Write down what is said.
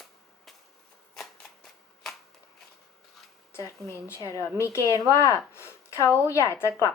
Judgment Chariot มีเกณฑ์ว่าเขาอยากจะกลับ